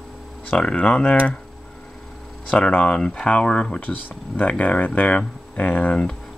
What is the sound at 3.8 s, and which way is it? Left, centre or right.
Speech, left.